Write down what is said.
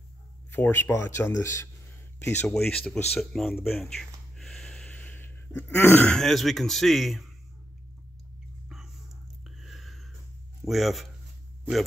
Four spots on this piece of waste that was sitting on the bench. As we can see, we have